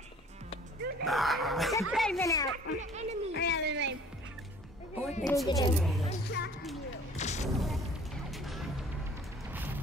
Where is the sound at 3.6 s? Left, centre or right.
Right.